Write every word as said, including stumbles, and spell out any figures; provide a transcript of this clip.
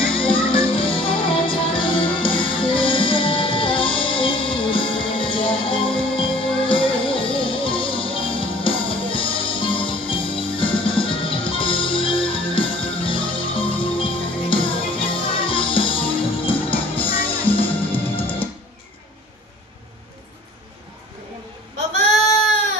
ปรบมือ